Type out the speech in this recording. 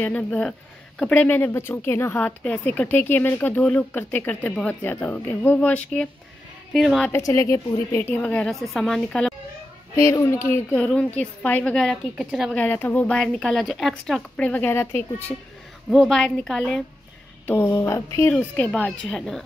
है ना कपड़े मैंने बच्चों के ना हाथ पे ऐसे इकट्ठे किए, मैंने कहा धो लो, करते करते बहुत ज़्यादा हो गए, वो वॉश किए। फिर वहाँ पे चले गए, पूरी पेटियाँ वगैरह से सामान निकाला, फिर उनकी रूम की सफाई वगैरह की, कचरा वगैरह था वो बाहर निकाला, जो एक्स्ट्रा कपड़े वगैरह थे कुछ वो बाहर निकाले। तो फिर उसके बाद जो है ना।